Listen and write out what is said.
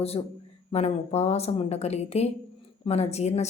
రోజు మనం ఉపవాసం ఉండగలిగితే మన జీర్ణ.